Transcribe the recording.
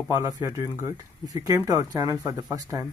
Hope all of you are doing good. If you came to our channel for the first time,